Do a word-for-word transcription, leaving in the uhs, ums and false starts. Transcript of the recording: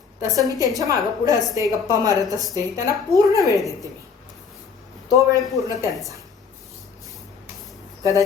तसं मी त्यांच्या मागं पुढं असते, गप्पा मारत असते, त्यांना पूर्ण वेळ देते मी. तो वेळ पूर्ण त्यांचा. कदाचित.